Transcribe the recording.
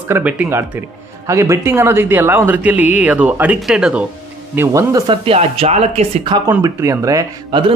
Betting ಆಡ್ತೀರಿ. ಹಾಗೆ betting ಅನ್ನೋದು ಇದೆಯಲ್ಲ, ಒಂದು ರೀತಿಯಲ್ಲಿ ಅದು ಅಡಿಕ್ಟೆಡ್. ಅದು ನೀವು ಒಂದು ಸರ್ತಿ ಆ ಜಾಲಕ್ಕೆ ಸಿಕ್ಕಾಕೊಂಡ್ಬಿಟ್ರಿ ಅಂದರೆ ಅದರಿಂದ.